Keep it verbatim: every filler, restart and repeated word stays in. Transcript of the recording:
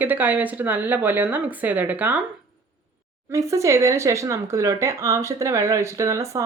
ഇത് കൈ വെച്ചിട്ട് നല്ലപോലെ ഒന്ന് മിക്സ് ചെയ്തെടുക്കാം. മിക്സ് ചെയ്തതിന് ശേഷം നമുക്കിതിലോട്ട് ആവശ്യത്തിന് വെള്ളം ഒഴിച്ചിട്ട് നല്ല.